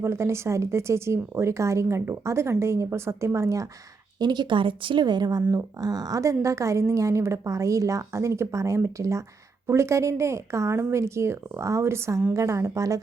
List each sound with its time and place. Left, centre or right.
0.0 s speech: right
4.2 s speech: right
5.5 s a woman's voice: right